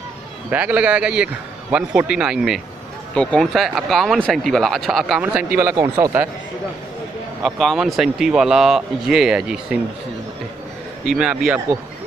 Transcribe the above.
Bag लगाएगा ये 149 में। तो कौन सा है? 51 सेंटी वाला। अच्छा, 51 सेंटी वाला कौन सा होता है? 51 सेंटी वाला ये है जी। ये मैं अभी आपको।